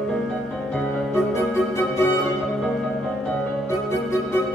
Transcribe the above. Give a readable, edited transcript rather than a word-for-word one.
(no speech)